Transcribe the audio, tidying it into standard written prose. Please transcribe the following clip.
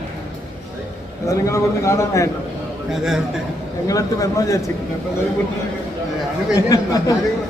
അതായത് നിങ്ങളെ ഇവിടുന്ന് കാണാനായല്ലോ. അതെ. ഞങ്ങളടുത്ത് വരണോ വിചാരിച്ചിട്ടുണ്ട്. അപ്പൊ അതൊരു അത് വരികയാണ്. എന്നാലും.